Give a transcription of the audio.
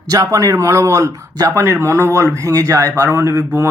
জাপানের মনোবল ভেঙে যায়। পারমাণবিক বোমা।